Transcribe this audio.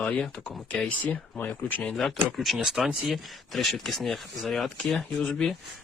В такому кейсі. Має включення інвертора, включення станції, три швидкісних зарядки USB.